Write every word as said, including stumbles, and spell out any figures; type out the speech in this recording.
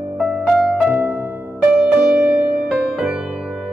(no speech)